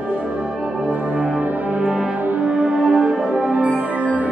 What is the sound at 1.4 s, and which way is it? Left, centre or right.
Brass instrument, right.